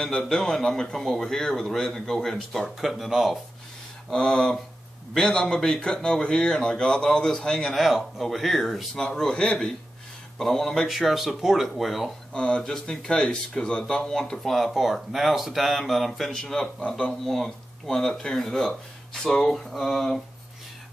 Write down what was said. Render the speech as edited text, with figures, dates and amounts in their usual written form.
End up doing, I'm going to come over here with the resin and go ahead and start cutting it off. Bend I'm going to be cutting over here, and I got all this hanging out over here. It's not real heavy, but I want to make sure I support it well, just in case, because I don't want it to fly apart. Now's the time that I'm finishing up. I don't want to wind up tearing it up. So